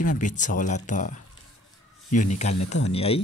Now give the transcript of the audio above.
बेच्छ होला त? यो निकाल्ने त हो नि है।